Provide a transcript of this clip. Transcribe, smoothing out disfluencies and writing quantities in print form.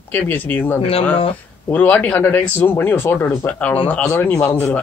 KBHD இருந்தா ஒரு வாட்டி 100x zoom பண்ணி ஒரு போட்டோ எடுப்பேன், அவ்வளவுதான். அதோட நீ மறந்துடுவ.